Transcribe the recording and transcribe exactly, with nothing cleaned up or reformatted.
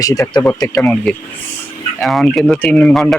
বেশি থাকতো প্রত্যেকটা মুরগির। এখন কিন্তু তিন ঘন্টা।